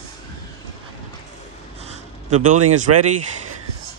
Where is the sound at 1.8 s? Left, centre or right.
Centre.